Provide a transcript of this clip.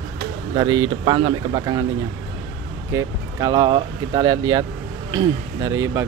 Dari depan sampai ke belakang nantinya. Oke, kalau kita lihat-lihat dari